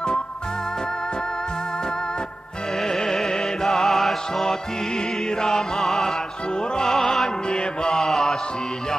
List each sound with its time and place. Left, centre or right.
2.8 s music: centre
6.9 s music: centre
7.2 s mantra: left
8.0 s music: centre